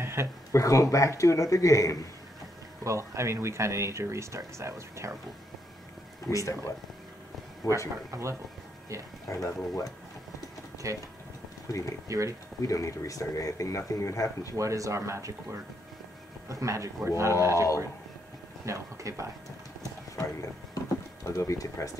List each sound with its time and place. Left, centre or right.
0.0 s a sound: right
0.5 s speech: left
2.8 s speech: right
6.3 s speech: left
8.1 s speech: right
9.3 s speech: left
10.8 s speech: right
12.1 s speech: right
12.6 s speech: left
14.6 s speech: right
18.7 s speech: right
20.2 s speech: left